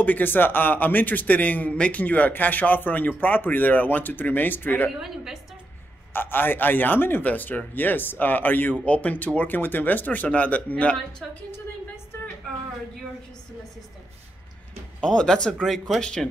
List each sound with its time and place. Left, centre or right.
0.0 s a man's voice: left
5.0 s a woman's voice: centre
6.1 s a man's voice: left
15.0 s speech: centre